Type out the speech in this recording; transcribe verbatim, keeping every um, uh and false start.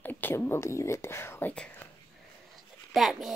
I can't believe it. Like, Batman.